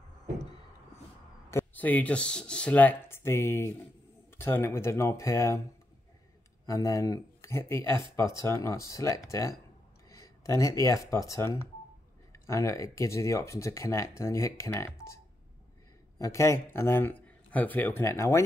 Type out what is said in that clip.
So you just select the, turn it with the knob here, and then hit the F button, no, select it, then hit the F button, and it gives you the option to connect, and then you hit connect. Okay, and then hopefully it will connect. Now when